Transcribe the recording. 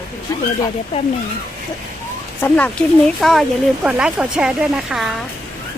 เดี๋ยวเดี๋ยวเดี๋ยวแป๊บหนึ่ง สำหรับคลิปนี้ก็อย่าลืมกดไลค์กดแชร์ด้วยนะคะ